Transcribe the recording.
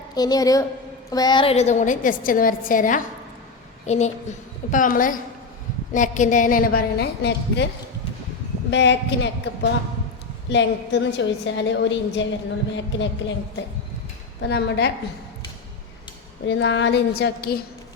ഇനി ഒരു വേറെ ഒരു ഇതും കൂടി ജസ്റ്റ് ഒന്ന് വരച്ചു തരാം. ഇനി ഇപ്പോൾ നമ്മൾ നെക്കിന്റെ തന്നെയാണ് പറയണേ. Neck back neck ഇപ്പോൾ ലെങ്ത്ത് എന്ന് ചോദിച്ചാൽ 1 ഇഞ്ചേ വരുന്നുള്ളൂ back neck length. ഇപ്പോൾ നമ്മുടെ ഒരു 4 ഇഞ്ചാക്കി.